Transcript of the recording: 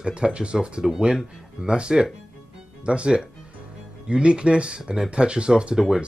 Attach yourself to the win, and that's it. That's it. Uniqueness, and then attach yourself to the win.